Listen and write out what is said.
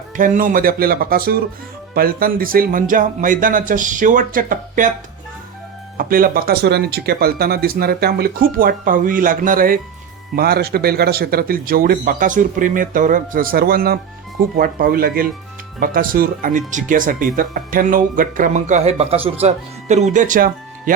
98मध्ये आपल्याला बकासूर पलताना दिसेल. म्हणजे मैदानाच्या शेवटच्या टप्प्यात आपल्याला बकासूर आणि चिक्या पलताना दिसणार आहे. त्यामुळे खूप वाट पाहावी लागणार आहे. महाराष्ट्र बैलगाडा क्षेत्रातील जेवढे बकासूर प्रेमी आहेत, तर सर्वांना खूप वाट पाहावी लागेल बकासूर आणि चिक्यासाठी. तर 98 गट क्रमांक आहे बकासूरचा. तर उद्याच्या या.